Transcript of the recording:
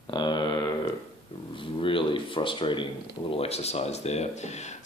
Really frustrating little exercise there.